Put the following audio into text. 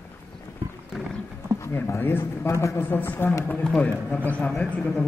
Nie ma. Jest Marta Kosowska na koniu Hoja. Zapraszamy.